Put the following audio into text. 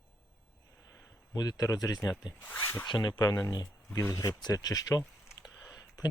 Будете розрізняти. Якщо не впевнені, білий гриб це чи що. В